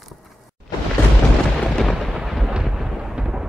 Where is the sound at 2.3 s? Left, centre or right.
Centre.